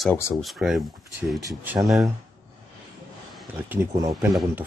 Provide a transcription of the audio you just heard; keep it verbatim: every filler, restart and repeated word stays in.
Usisahau kusubscribe kupitia YouTube channel, lakini kuna upenda kunitafuta.